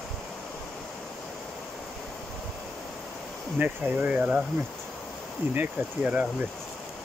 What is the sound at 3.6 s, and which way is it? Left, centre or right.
Speech, right.